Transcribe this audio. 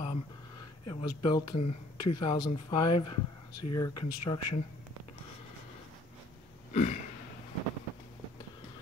It was built in 2005. It's a year of construction.